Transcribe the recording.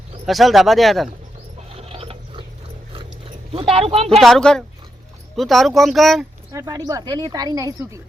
અસલ ધાબા દે હતા. તું તારું કામ તું તારું કર, તું તારું કામ કર. તાર પાડી બધેલી તારી નહીં છૂટી.